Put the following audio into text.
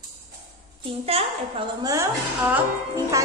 Quinta, é Palomão, ó.